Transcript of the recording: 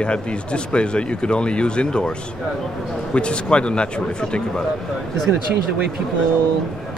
You had these displays that you could only use indoors, which is quite unnatural if you think about it. It's going to change the way people